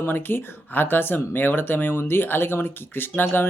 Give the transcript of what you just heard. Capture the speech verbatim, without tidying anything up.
మనకి ఆకాశం మేఘావృతమై ఉంది. అలాగే మనకి కృష్ణా.